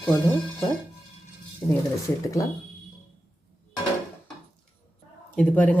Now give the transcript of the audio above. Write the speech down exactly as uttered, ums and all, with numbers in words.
போதும். இப்போ இதை இதில் சேர்த்துக்கலாம். இது பாருங்கள்.